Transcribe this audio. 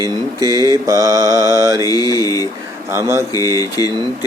চিনতে পারি, আমাকে চিনতে।